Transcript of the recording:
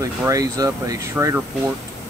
Braise up a Schrader pork.